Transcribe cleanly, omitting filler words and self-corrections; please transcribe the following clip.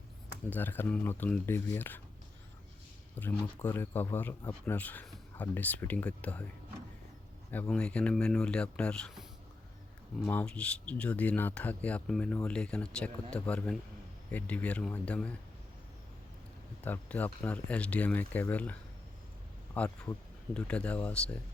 যার কারণে নতুন ডিভিআর রিমুভ করে কভার আপনার hard disk fitting করতে হয়। এবং এখানে ম্যানুয়ালি আপনার মাউস যদি না থাকে, আপনি ম্যানুয়ালি এখানে চেক করতে পারবেন এই ডিভিআর মাধ্যমে। তারপরে আপনার HDMI কেবল আউটপুট দুটা দেওয়া আছে।